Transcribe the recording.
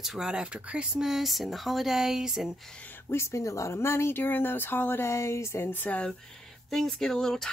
It's right after Christmas and the holidays, and we spend a lot of money during those holidays, and so things get a little tight.